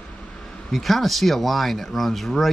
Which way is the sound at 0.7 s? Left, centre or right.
Centre.